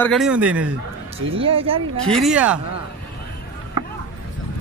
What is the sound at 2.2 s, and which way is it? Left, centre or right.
Speech, centre.